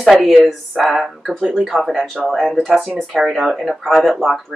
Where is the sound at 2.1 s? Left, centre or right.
Centre.